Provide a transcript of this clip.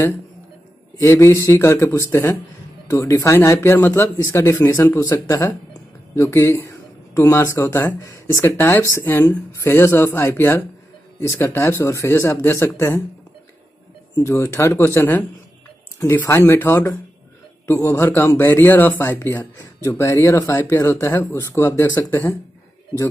ABC करके पूछते हैं। तो डिफाइन IPR मतलब इसका डेफिनेशन पूछ सकता है, जो कि 2 मार्क्स का होता है। इसका types and phases of IPR, इसका टाइप्स और फेजेस आप दे सकते हैं। जो थर्ड क्वेश्चन है, define method to overcome barrier of IPR, जो barrier of IPR होता है उसको आप देख सकते हैं, जो।